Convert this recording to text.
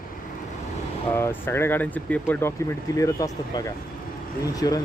सगळ्या गाड्यांचे paper document क्लिअरच असतात बघा. इन्शुरन्स.